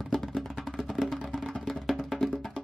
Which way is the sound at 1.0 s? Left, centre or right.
Centre.